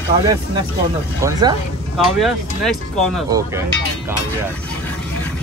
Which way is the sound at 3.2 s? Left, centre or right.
Centre.